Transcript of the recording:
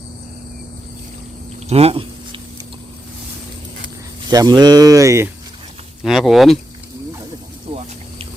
ฮะ แจ่มเลย นะครับผม ตัว